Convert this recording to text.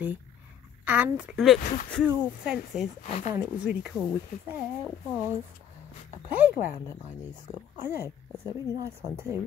And looked through all fences and found it was really cool because there was a playground at my new school. I know, it's a really nice one too.